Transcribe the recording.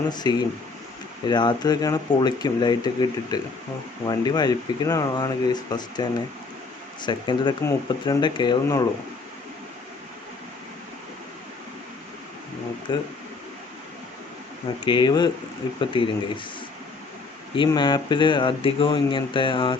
Scene. രാത്രിയൊക്കെയാണ് പൊളിക്കും ലൈറ്റൊക്കെ ഇട്ടിട്ട്. ഓ, വണ്ടി വലിപ്പിക്കണതാണ് ഗൈസ് ഫസ്റ്റ് തന്നെ. സെക്കൻഡിലൊക്കെ 32 കയറുന്നുള്ളൂ. നമുക്ക് കേവ് ഇപ്പം തീരും ഗൈസ്. ഈ മാപ്പിൽ അധികവും ഇങ്ങനത്തെ ആ